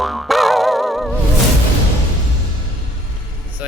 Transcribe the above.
ส